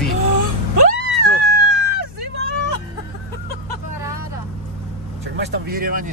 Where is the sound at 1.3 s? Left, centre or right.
Right.